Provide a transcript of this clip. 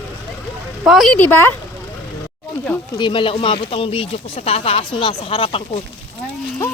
Pogi, di ba? Hindi man lang umabot ang video ko sa taas na nasa harapan ko.